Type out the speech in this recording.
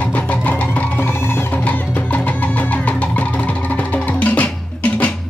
(no speech)